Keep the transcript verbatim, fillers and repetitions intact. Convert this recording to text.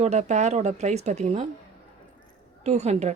இதோட பேரோட ப்ரைஸ் பார்த்தீங்கன்னா டூ ஹண்ட்ரட்.